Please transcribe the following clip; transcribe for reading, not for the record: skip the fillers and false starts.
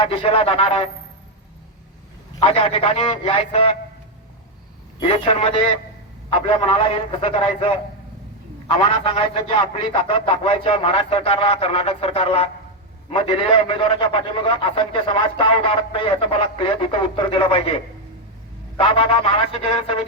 दिशेला जाणार आहे. आज या ठिकाणी यायचं, इलेक्शनमध्ये आपल्या मनाला येईल कसं करायचं, आम्हाला सांगायचं की आपली ताकद दाखवायची आहे महाराष्ट्र सरकारला, कर्नाटक सरकारला. मग दिलेल्या उमेदवाराच्या पाठीमागं असंख्य समाज का उभारत नाही, याचं मला क्लिअर इथं उत्तर दिलं पाहिजे. का बाबा महाराष्ट्र केंद्र समिती.